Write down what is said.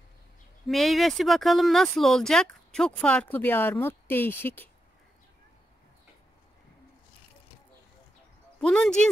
Meyvesi bakalım nasıl olacak? Çok farklı bir armut, değişik. Bunun